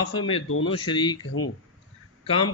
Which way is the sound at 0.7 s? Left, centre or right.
Centre.